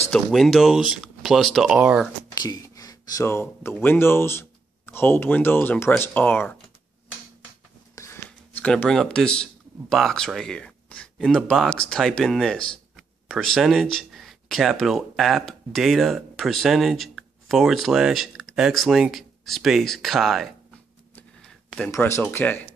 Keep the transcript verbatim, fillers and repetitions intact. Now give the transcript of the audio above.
The Windows plus the R key. So the Windows, hold Windows and press R. It's gonna bring up this box right here. In the box, type in this percentage, capital app data, percentage, forward slash xlink space Kai. Then press okay.